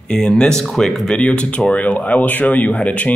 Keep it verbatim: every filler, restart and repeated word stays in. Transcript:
In this quick video tutorial, I will show you how to change